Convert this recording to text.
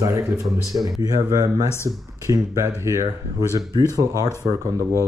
Directly from the ceiling. You have a massive king bed here with a beautiful artwork on the wall.